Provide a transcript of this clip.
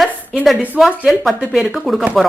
இந்த dishwash gel 10 பேருக்கு கொடுக்க போறோம்.